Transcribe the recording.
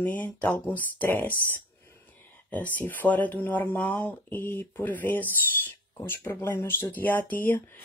Algum stress, assim fora do normal e por vezes com os problemas do dia a dia.